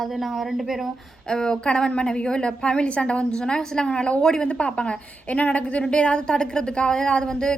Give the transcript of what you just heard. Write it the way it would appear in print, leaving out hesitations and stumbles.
அது நாங்கள் ரெண்டு பேரும் கணவன் மனைவியோ இல்லை ஃபேமிலி சண்டை வந்து சொன்னால் சிலங்க நல்லா ஓடி வந்து பார்ப்பாங்க, என்ன நடக்குதுன்னுட்டு ஏதாவது தடுக்கிறதுக்காக ஏதாவது வந்து.